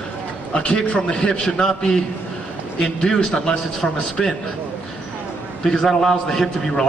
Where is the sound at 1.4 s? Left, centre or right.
Centre.